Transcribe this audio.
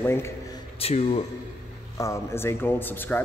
Link to is a gold subscriber.